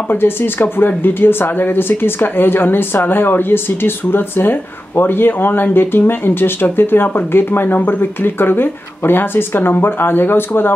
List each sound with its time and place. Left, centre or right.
0.1 s speech: left